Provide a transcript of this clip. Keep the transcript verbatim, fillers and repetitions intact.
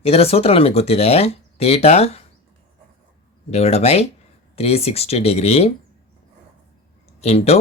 ಇದರ ಸೂತ್ರ ನಮಗೆ ಗೊತ್ತಿದೆ theta divide by three sixty degree into.